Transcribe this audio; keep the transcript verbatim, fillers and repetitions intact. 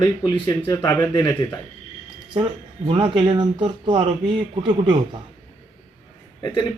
Police यांच्या ताब्यात देण्यात येत आहे. सर, गुन्हा केल्यानंतर तो आरोपी कुठे कुठे होता? त्यांनी.